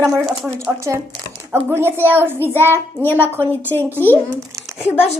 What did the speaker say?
Możesz otworzyć oczy. Ogólnie co ja już widzę, nie ma koniczynki. Chyba, że